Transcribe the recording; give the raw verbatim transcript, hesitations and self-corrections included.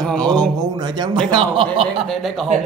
Có hồn ngu nữa chứ không để có để, để, để, để có.